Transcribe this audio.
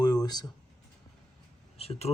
Ще.